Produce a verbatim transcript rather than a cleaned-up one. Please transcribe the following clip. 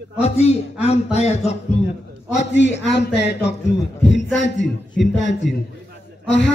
अति आम ताया चक्टु अति आम ताया टक्टु खिमचान्चिन खिमतान्चिन। अहा।